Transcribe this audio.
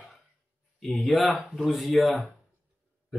И я, друзья,